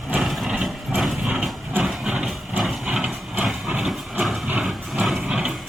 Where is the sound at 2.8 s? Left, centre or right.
Centre.